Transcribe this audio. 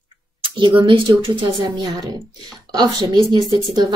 Jego myśli, uczucia, zamiary. Owszem, jest niezdecydowany.